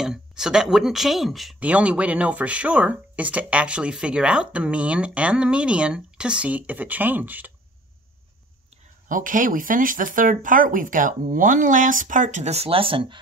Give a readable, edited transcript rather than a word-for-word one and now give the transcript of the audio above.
So that wouldn't change. The only way to know for sure is to actually figure out the mean and the median to see if it changed. Okay, we finished the third part. We've got one last part to this lesson.